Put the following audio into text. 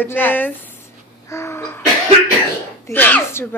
Goodness. The Easter